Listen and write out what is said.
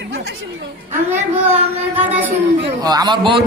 আমার বউ আমার কথা শুনবো। ও, আমার বউ।